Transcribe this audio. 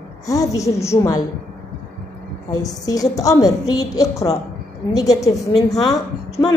هذه الجمل. هاي صيغة أمر، read اقرأ، negative منها شو معنى؟